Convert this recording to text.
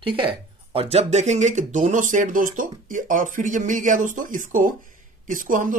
ठीक है। और जब देखेंगे कि दोनों सेट दोस्तों ये, और फिर ये मिल गया दोस्तों, इसको हम।